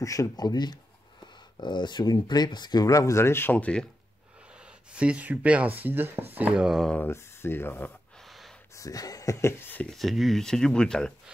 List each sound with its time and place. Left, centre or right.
0.0 s speech: left
0.4 s speech: left
1.2 s speech: left
2.9 s speech: left
3.5 s speech: centre
4.6 s speech: centre
6.5 s speech: centre
7.1 s speech: left
8.2 s gasp: centre
8.7 s speech: left
9.8 s speech: centre